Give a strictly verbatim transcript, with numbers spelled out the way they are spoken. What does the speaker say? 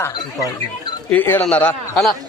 ఏ- ఏడున్నర అన్నా.